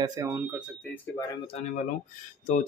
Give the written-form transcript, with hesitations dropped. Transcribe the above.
कैसे ऑन कर सकते हैं इसके बारे में बताने वाला हूँ। तो।